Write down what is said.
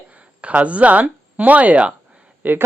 খাজান ময়া।